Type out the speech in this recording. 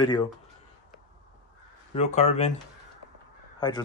Video. Real carbon, hydro.